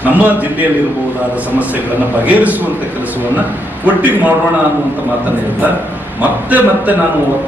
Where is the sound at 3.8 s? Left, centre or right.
Right.